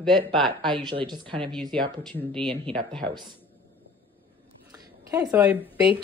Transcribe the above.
It, but I usually just kind of use the opportunity and heat up the house. Okay, so I baked